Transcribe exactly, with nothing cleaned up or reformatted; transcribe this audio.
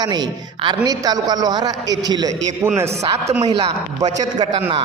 आर्णी तालुका लोहारा येथील एकूण सात महिला बचत गटांना.